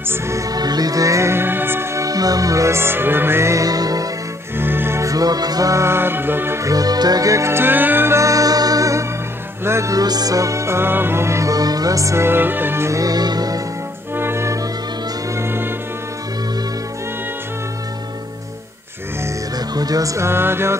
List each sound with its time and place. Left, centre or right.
0.1 s music: right
2.0 s music: right
3.6 s music: right
4.6 s music: right
5.0 s music: right
6.6 s music: right
8.2 s music: right
9.9 s music: right
13.0 s music: right
14.1 s music: right
19.7 s music: right
20.2 s music: right